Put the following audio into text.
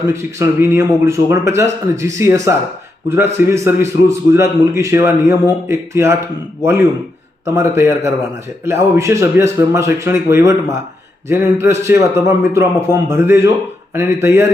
પ્રાથમિક શિક્ષણ વિનિયમો 1949 અને GCSR, Gujarat Civil Service Rules, Gujarat મુલકી સેવા નિયમો 1થી 8 વોલ્યુમ તમારે તૈયાર કરવાના છે. એટલે આવો વિશેષ અભ્યાસક્રમમાં શૈક્ષણિક વહીવટમાં જેને ઇન્ટરેસ્ટ છે એવા તમામ મિત્રો આમાં ફોર્મ ભરી દેજો અને એની તૈયારી.